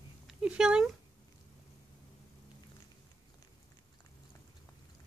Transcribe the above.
You feeling?